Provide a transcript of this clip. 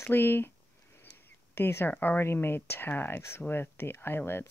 These are already made tags with the eyelets.